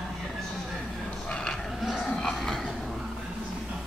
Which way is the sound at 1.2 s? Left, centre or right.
Centre.